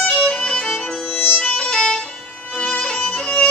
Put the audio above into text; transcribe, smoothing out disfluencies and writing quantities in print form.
(no speech)